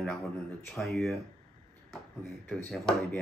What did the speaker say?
然后呢是穿越。OK，这个先放在一边。